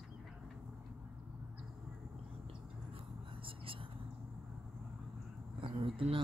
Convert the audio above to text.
2, 3, 4, 5, 6, 7. I heard the 9.